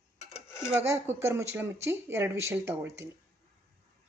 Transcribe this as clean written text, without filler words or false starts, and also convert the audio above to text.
ಇವಾಗ ಕುಕ್ಕರ್ ಮುಚ್ಚಳ ಮುಚ್ಚಿ 2 ವಿಷಲ್ ತಗೊಳ್ತೀನಿ.